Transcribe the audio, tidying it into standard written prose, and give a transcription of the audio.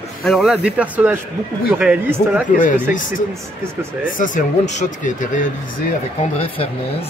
Alors là, des personnages beaucoup plus réalistes. Là, Beaucoup plus réalistes. Qu'est-ce que c'est? Ça, c'est un one-shot qui a été réalisé avec André Fernez.